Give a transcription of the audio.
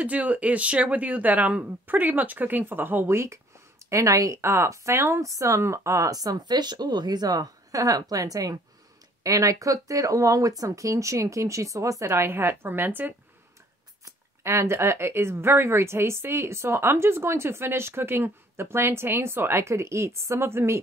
To do is share with you that I'm pretty much cooking for the whole week, and I found some fish. Oh, he's a plantain, and I cooked it along with some kimchi and kimchi sauce that I had fermented, and it's very, very tasty. So I'm just going to finish cooking the plantain so I could eat some of the meat.